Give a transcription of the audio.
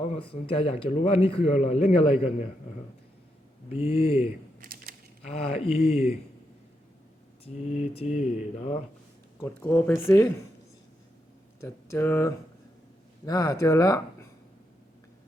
สนใจอยากจะรู้ว่านี่คืออะไรเล่นอะไรกันเนี่ย BRETT เนาะกด go ไปซิ จะเจอ น่าเจอแล้ว